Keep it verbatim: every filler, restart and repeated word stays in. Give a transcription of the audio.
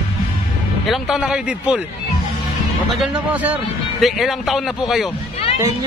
Ilang taon na kayo, Deadpool? Matagal na po, sir. Di, ilang taon na po kayo? ten.